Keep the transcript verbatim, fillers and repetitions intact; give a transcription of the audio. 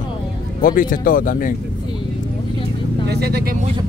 Vos viste todo también. Sí. Yo siento que es mucho.